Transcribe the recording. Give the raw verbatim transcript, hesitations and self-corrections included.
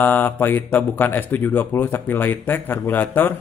Paito bukan S tujuh dua puluh tapi Lightech karburator.